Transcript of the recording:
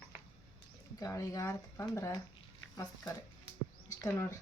ಗಾಳಿಗೆ ಆರ್ತಪ್ಪ ಅಂದ್ರೆ ಮಸ್ತ್ ಕರೆ. ಇಷ್ಟ ನೋಡ್ರಿ.